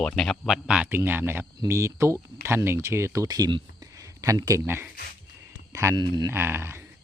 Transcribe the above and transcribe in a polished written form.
สถ์นะครับ วัดป่าตึงงามนะครับ มีตุ๊ท่านหนึ่งชื่อตุ๊ทิม ท่านเก่งนะ ท่าน